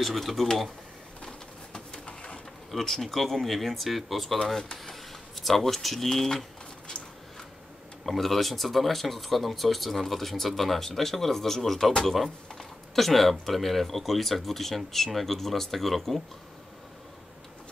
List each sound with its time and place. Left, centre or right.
0.0 s speech: centre
1.2 s pigeon: left
2.7 s speech: centre
8.0 s speech: centre